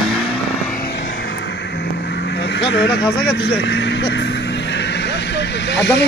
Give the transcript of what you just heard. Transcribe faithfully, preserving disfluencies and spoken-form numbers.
Erkan öyle gaza getirecek. Adamın.